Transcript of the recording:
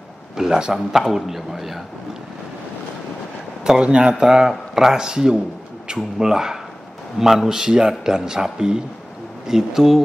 Belasan tahun ya Pak ya. Ternyata rasio jumlah manusia dan sapi itu